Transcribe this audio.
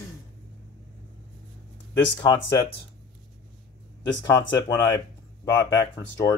This concept when I bought back from store.